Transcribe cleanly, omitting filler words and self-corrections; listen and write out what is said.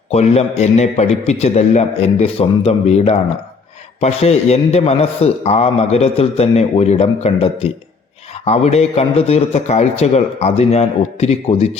കൊല്ലം എന്നെ പഠിപ്പിച്ചതെല്ലാം എന്റെ സ്വന്തം വീടാണ്. പക്ഷേ എന്റെ മനസ്സ് ആ നഗരത്തിൽ തന്നെ ഒരിടം കണ്ടെത്തി. അവിടെ കണ്ടു തീർത്ത കാഴ്ചകൾ, അത് ഞാൻ ഒത്തിരി കൊതിച്ചു.